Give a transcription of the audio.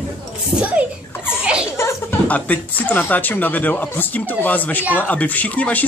A teď si to natáčím na video a pustím to u vás ve škole, aby všichni vaši